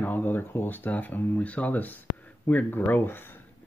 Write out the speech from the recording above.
All the other cool stuff, and we saw this weird growth.